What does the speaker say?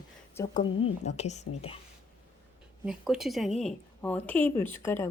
조금 넣겠습니다. 네, 고추장이 테이블 숟가락.